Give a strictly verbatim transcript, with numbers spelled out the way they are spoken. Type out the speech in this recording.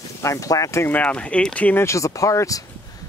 I'm planting them eighteen inches apart.